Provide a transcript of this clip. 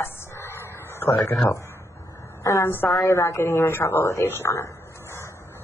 Glad I could help. And I'm sorry about getting you in trouble with Adriana.